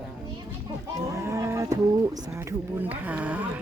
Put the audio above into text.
สาธุ สาธุบุญค่ะ